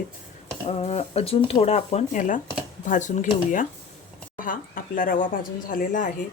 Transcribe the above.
अजून थोडा आपण याला भाजून घेऊया. हा आपला रवा भाजून झालेला आहे.